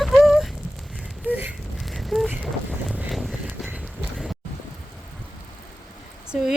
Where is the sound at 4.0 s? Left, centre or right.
Centre.